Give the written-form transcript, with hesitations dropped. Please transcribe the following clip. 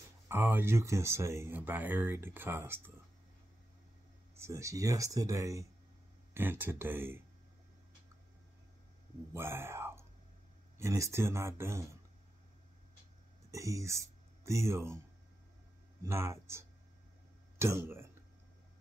All you can say about Eric DeCosta since yesterday and today. Wow. And it's still not done. He's still not done.